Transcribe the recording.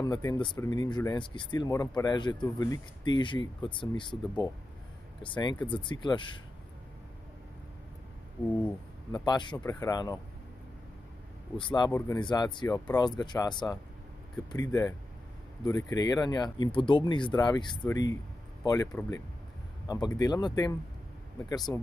Na tem, da spremenim življenjski stil, moram pa reči, da je to veliko težje, kot sem mislil, da bo. Ker se enkrat zaciklaš v napačno prehrano, v slabo organizacijo prostega časa, ki pride do rekreiranja in podobnih zdravih stvari, pol je problem. Ampak delam na tem, na kar sem.